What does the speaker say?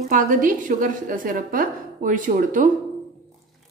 പകുതി sugar syrup ഒഴിച്ചു കൊടുത്തു.